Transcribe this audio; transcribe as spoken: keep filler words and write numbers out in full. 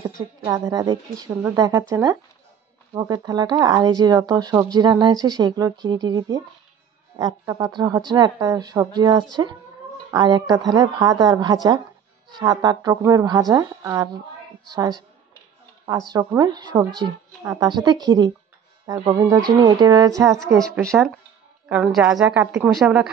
রাধে রাধে, কি সুন্দর দেখাচ্ছে না ভোগের থালাটা। আর এই যে যত সবজি রান্না হয়েছে সেইগুলো খিরি টিরি দিয়ে একটা পাত্র হচ্ছে না, একটা সবজি আছে, আর একটা থালায় ভাত আর ভাজা, সাত আট রকমের ভাজা আর ছয় পাঁচ রকমের সবজি, আর তার সাথে ক্ষীরি। আর গোবিন্দর জন্য এটা রয়েছে আজকে স্পেশাল, কারণ যা যা কার্তিক মাসে আমরা।